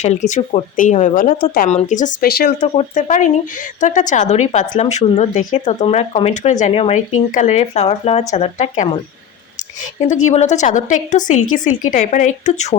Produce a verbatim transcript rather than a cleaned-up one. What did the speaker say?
কিছু করতেই হবে বলো তো, তেমন কিছু স্পেশাল তো করতে পারিনি, তো একটা চাদরই পাতলাম সুন্দর দেখে। তো তোমরা কমেন্ট করে জানিও আমার এই পিঙ্ক কালারের ফ্লাওয়ার ফ্লাওয়ার চাদরটা কেমন। কিন্তু কী বলতো, চাদরটা একটু সিল্কি সিল্কি টাইপের, একটু।